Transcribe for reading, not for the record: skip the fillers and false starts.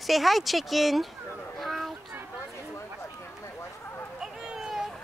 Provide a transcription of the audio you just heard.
Say hi, chicken. Hi, chicken.